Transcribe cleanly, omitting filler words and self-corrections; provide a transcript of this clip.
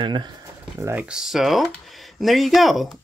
Like so. And there you go.